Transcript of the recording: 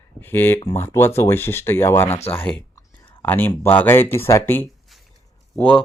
हे एक महत्त्वाचं वैशिष्ट्य या वाहनाचं आहे आणि बागायतीसाठी व.